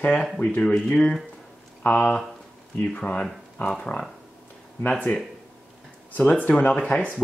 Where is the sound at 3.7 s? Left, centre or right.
Centre.